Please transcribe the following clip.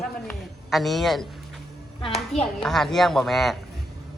ถ้ามันมี อันนี้ อาหารเที่ยง อาหารเที่ยงบ่แม่